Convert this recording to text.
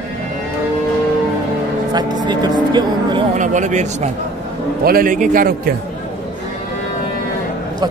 8 litr sutga 10 million ona bola berishmadi. Bola lekin korobka.